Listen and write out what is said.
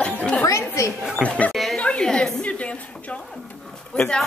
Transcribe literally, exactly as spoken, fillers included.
Frenzy. No, you didn't. You danced with John. Without.